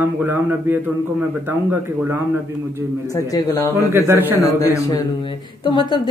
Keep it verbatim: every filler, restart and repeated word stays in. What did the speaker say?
गुलाम नबी है, तो उनको मैं बताऊंगा कि गुलाम नबी मुझे मिल गए, सच्चे गुलाम उनके दर्शन हो गए दर्शन हुए। तो मतलब।